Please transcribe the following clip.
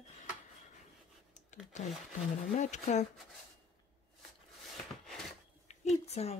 Tutaj w tą rameczkę. I